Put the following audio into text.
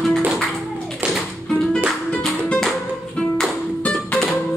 (no speech)